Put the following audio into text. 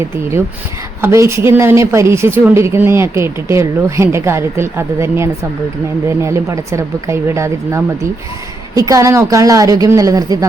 തീരൂ. അപേക്ഷിക്കുന്നവനെ പരീക്ഷിച്ചു കൊണ്ടിരിക്കുന്ന ഞാൻ കേട്ടിട്ടേ ഉള്ളൂ. എന്റെ കാര്യത്തിൽ അത് തന്നെയാണ് സംഭവിക്കുന്നത്. എന്ത് തന്നെയാലും പടച്ചറബ് കൈവിടാതിരുന്നാൽ മതി. ഇക്കാനെ നോക്കാനുള്ള ആരോഗ്യം നിലനിർത്തി.